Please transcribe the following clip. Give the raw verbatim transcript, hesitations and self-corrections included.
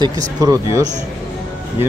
sekiz Pro diyor.